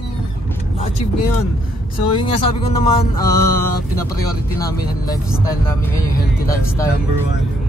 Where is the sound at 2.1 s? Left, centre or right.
Centre.